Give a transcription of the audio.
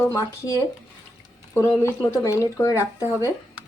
মাখিয়ে 15 মিনিট মতো ম্যারিনেট করে রাখতে হবে।